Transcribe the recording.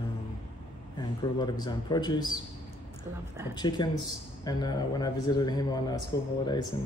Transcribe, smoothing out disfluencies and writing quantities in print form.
And grew a lot of his own produce. I love that. Had chickens, and when I visited him on school holidays in